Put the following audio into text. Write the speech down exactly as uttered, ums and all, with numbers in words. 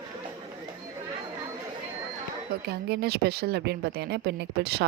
Okay, அங்கே என்ன special அப்படின்னு பார்த்தீங்கன்னா, இப்போ இன்றைக்கி போய்ட்டு.